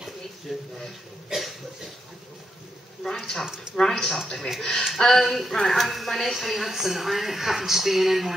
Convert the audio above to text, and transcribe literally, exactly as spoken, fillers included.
Right up, right up, there we are. Um, right, I'm, my name's Penny Hudson. I happen to be an N Y.